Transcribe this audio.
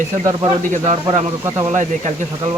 এসে দেওয়ার পর ওদিকে যাওয়ার পর আমাকে কথা বলা হয় যে কালকে সকাল।